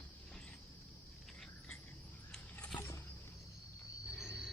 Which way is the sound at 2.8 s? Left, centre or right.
Left.